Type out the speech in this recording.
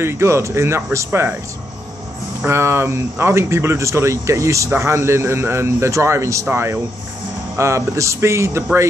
Really good in that respect. I think people have just got to get used to the handling and the driving style. But the speed, the braking.